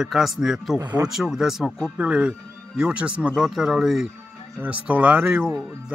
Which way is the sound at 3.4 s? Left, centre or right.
Centre.